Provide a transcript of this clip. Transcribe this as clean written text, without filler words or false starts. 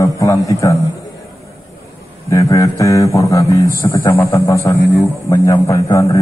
Pelantikan DPRT Forkabi sekecamatan Pasar Minggu menyampaikan.